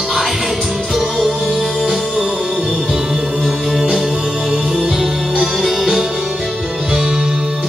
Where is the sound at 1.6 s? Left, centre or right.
Centre.